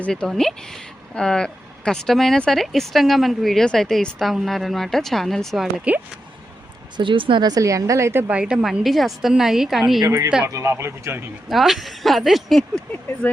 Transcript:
తోని కష్టమైనా సరే ఇష్టంగా మనకి వీడియోస్ అయితే ఇస్తూ ఉన్నారనమాట ఛానల్స్ వాళ్ళకి. సో చూస్తున్నారు, అసలు ఎండలు అయితే బయట మండి చేస్తున్నాయి, కానీ ఇంత లోపల కూర్చొని. అదే.